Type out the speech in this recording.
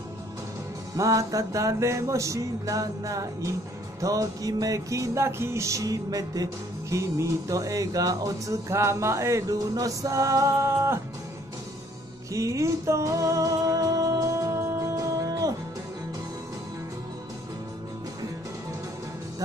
また誰も知らないときめき抱きしめて、君と笑顔捕まえるのさ。きっと。